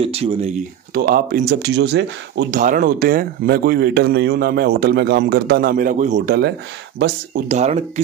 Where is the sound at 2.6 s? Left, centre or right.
Right.